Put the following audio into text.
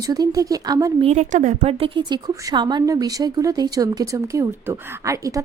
কিছুদিন থেকে আমার মেয়ের একটা ব্যাপার দেখেছি, খুব সামান্য বিষয়গুলোতেই চমকে চমকে উঠতো। আর এটা।